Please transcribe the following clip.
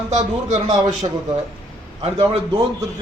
दूर करणं आवश्यक होतं आणि त्यामुळे दोन तृतीयांश.